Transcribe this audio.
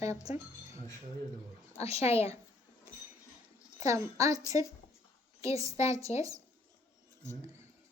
Yaptın. Aşağıya doğru. Aşağıya. Tamam, artık göstereceğiz. Hı?